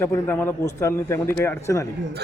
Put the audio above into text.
त्यापर्यंत आम्हाला पोहोचता आलं नाही, त्यामध्ये काही अडचण आली.